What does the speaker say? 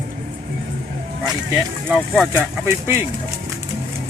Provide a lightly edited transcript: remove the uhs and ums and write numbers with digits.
ปลาอีแกะเราก็จะเอาไปปิ้งครับ